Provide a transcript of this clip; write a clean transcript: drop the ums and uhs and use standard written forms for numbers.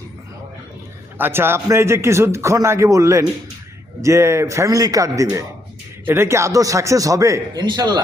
আচ্ছা, আপনি এই যে কিছুক্ষণ আগে বললেন যে ফ্যামিলি কার্ড দিবে, এটা কি আদৌ সাকসেস হবে? ইনশাল্লাহ।